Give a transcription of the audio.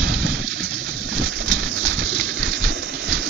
(no speech)